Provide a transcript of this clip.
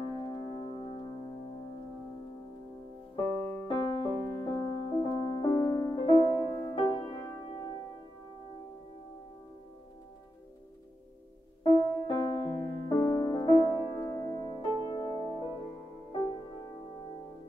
(no speech)